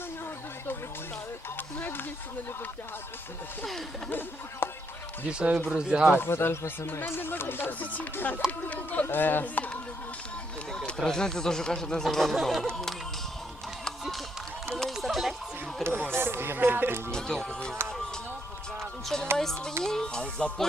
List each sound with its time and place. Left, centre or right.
1.5 s speech: left
4.6 s speech: left
5.3 s speech: centre
6.1 s speech: left
10.7 s speech: centre
14.0 s a sound: centre
15.8 s speech: centre
16.1 s speech: right
17.1 s speech: centre
18.8 s music: centre
19.4 s speech: centre